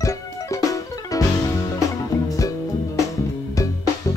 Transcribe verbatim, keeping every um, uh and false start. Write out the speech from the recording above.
(no speech)